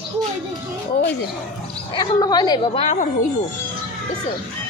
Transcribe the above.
ওই যে এখন হয় নাই বাবা, আবার হইব, বুঝছো?